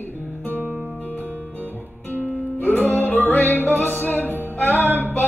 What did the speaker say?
But old Rainbow said, I'm